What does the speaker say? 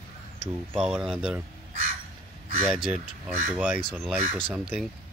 to power another gadget or device or light or something.